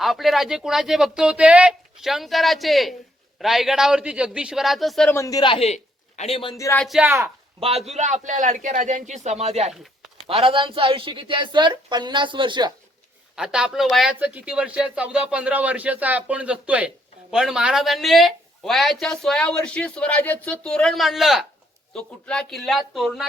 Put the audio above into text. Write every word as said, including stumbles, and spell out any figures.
आपले राजे कुणाचे भक्त होते? शंकराचे. रायगडावरती जगदीश्वराचं सर मंदिर आहे आणि मंदिराच्या बाजूला आपल्या लाडक्या राजांची समाधी आहे. महाराजांचं आयुष्य किती आहे सर? पन्नास वर्ष. आता आपलं वयाचं किती वर्ष आहे? चौदा पंधरा वर्षाचा आपण जगतोय. पण महाराजांनी वयाच्या सोळा वर्षी स्वराज्याचं तोरण मांडलं. तो कुठला किल्ला तोरणा.